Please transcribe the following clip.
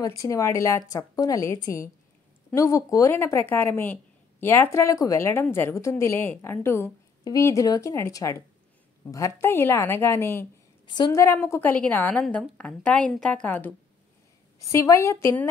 వచ్చినవాడిలా చప్పున లేచి, నువ్వు కోరిన ప్రకారమే యాత్రలకు వెళ్లడం జరుగుతుందిలే అంటూ వీధిలోకి నడిచాడు. భర్త ఇలా అనగానే సుందరమ్మకు కలిగిన ఆనందం అంతా ఇంతా కాదు. శివయ్య తిన్న